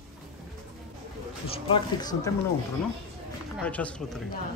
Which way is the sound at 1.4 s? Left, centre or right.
Centre.